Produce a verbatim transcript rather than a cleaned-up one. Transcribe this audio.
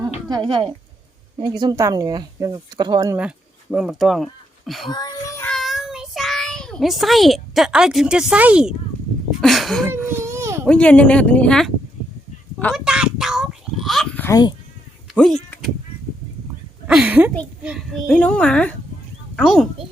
ใช่ใช่ นี่กินส้มตำนี่ไหมกระท้อนไหมเบิ่งบักตอง ไม่เอาไม่ใช่ ไม่ไส้จะอะไรถึงจะไส้ โอ้ยเย็นจังเลยค่ะตรงนี้ฮะ ตาโต ใครเฮ้ย ปิกปิกปิก เฮ้ยน้องหมา เอ้า